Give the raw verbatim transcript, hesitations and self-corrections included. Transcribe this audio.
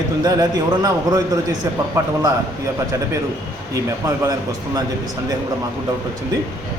అవుతుందా, లేకపోతే ఎవరన్నా ఒకరో ఇద్దరు చేసే పొరపాటు వల్ల ఈ యొక్క చెడ్డ పేరు ఈ మెప్మా విభాగానికి వస్తుందా అని చెప్పి సందేహం కూడా మాకు డౌట్ వచ్చింది.